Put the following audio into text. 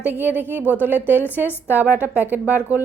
গিয়ে দেখি বোতলে তেল শেষ, তা আবার একটা প্যাকেট বার করলাম।